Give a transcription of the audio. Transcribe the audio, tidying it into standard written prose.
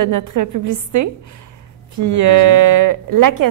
Notre publicité. Puis la